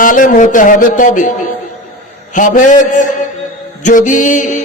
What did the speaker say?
আলেম হতে হবে। তবে হাফেজ যদি